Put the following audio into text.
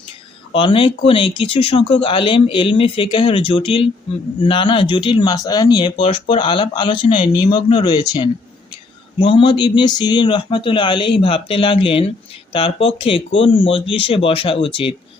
অন্য এক কোণে কিছু সংখ্যক আলেম এলমে ফেকাহের নানা জটিল মাসআলা নিয়ে পরস্পর আলাপ আলোচনায় নিমগ্ন রয়েছেন। মুহাম্মদ ইবনে সিরিন রহমাতুল্লাহ আলাইহি ভাবতে লাগলেন, তার পক্ষে কোন মজলিসে বসা উচিত।